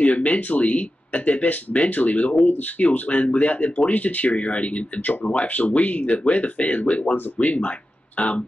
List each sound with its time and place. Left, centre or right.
0.0 s speech: left